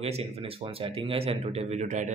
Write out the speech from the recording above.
Guys, Infinix phone setting guys, and today video title.